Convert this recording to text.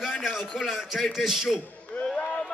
Uganda okola charity show.